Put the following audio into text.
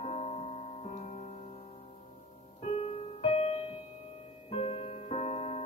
(no speech)